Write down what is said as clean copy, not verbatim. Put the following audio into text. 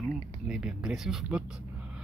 Maybe aggressive, but.